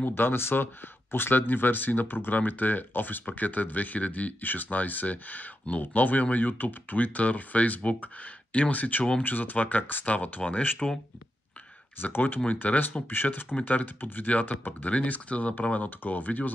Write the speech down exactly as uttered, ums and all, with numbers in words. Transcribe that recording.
Да, не са последни версии на програмите, Office пакета е две хиляди и шестнайсета, но отново имаме YouTube, Twitter, Facebook. Има си чалъмче за това как става това нещо. За който му е интересно, пишете в коментарите под видеята, пък дали не искате да направя едно такова видео.